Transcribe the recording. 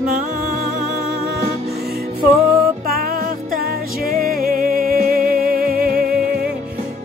Faut partager.